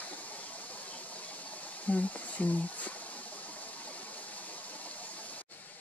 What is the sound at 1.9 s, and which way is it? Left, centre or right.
Speech, left.